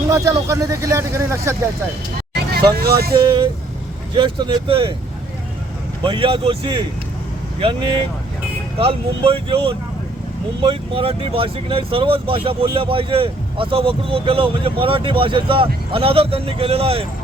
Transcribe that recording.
संघाच्या लोकांनी देखील या ठिकाणी लक्षात घ्यायचं आहे. संघाचे ज्येष्ठ नेते भैया जोशी यांनी काल मुंबईत येऊन मुंबईत मराठी भाषिक नाही, सर्वच भाषा बोलल्या पाहिजे असं वक्तृत्व केलं. म्हणजे मराठी भाषेचा अनादर त्यांनी केलेला आहे.